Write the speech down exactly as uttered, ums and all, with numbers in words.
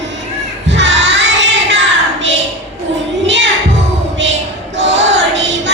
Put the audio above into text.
ഭാരതാംബെ പുണ്യഭൂവേ കോടി.